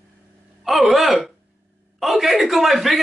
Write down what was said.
Oh, huh. Oké, nu komt mijn vinger.